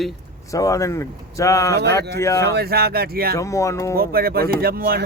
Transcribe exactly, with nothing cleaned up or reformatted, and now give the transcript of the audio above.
સવારે ચા, ગાંઠિયા, સવારે ચા ગાંઠિયા, જમવાનું, બપોરે પછી જમવાનું.